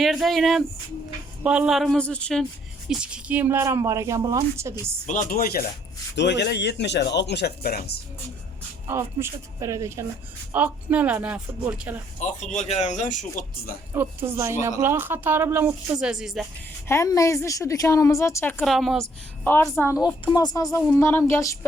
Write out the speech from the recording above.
Yerda yine bolalarimiz uchun ichki kiyimlar ham bor ekan. Bular necha deysiz? Bular двойка lar. Двойка lar 70 edi, 60 etib beramiz. 60 etib beradi ekanlar. Oq nelar, ne futbolkalar? Oq futbolkalarimiz ham shu 30 dan. Shu 30dan yine bahoda. Bularning qatori bilan 30 azizlar. Hammangizni shu do'konimizga chaqiramiz. Arzon, оптом olsangizlar undan ham kelishib.